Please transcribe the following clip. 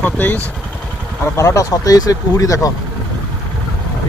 27 ଆର୍ 12ଟା 27ରେ କୁହୁଡ଼ି ଦେଖ।